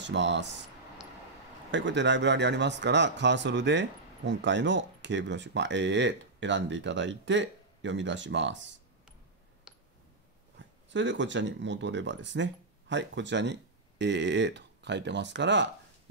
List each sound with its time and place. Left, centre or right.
0.0 s speech: right
1.7 s speech: right
9.7 s a sound: centre
10.9 s speech: right